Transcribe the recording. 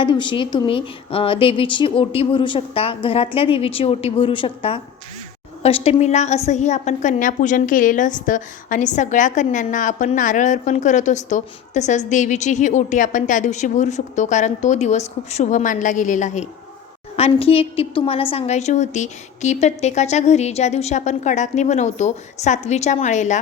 दिवशी तुम्ही देवीची ओटी भरू शकता, घरातल्या देवीची ओटी भरू शकता. अष्टमीला असंही आपण कन्यापूजन केलेलं असतं आणि सगळ्या कन्यांना आपण नारळ अर्पण करत असतो. तसंच देवीचीही ओटी आपण त्या दिवशी भरू शकतो, कारण तो दिवस खूप शुभ मानला गेलेला आहे. आणखी एक टीप तुम्हाला सांगायची होती की प्रत्येकाच्या घरी ज्या दिवशी आपण कडाकणी बनवतो सातवीच्या माळेला.